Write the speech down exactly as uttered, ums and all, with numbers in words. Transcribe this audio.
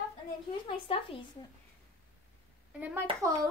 And then here's my stuffies. And then my clothes.